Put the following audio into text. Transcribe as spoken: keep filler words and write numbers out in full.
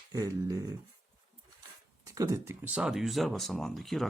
elli. Dikkat ettik mi? Sadece yüzler basamağındaki